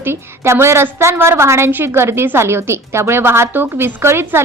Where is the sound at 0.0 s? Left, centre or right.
Right.